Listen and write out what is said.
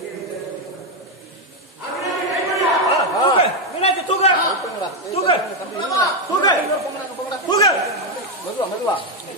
தூக்கு, தூக்கு, தூக்கு, தூக்கு. மெதுவா மெதுவா.